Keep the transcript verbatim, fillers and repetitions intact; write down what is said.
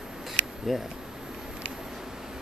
Yeah.